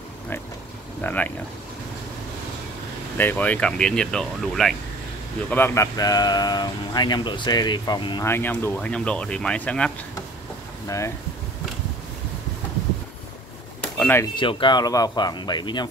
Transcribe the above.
Đấy, ra lạnh rồi. Đây có cái cảm biến nhiệt độ đủ lạnh. Dù các bác đặt 25 độ C thì phòng 25 đủ 25 độ thì máy sẽ ngắt. Đấy. Con này thì chiều cao nó vào khoảng 75.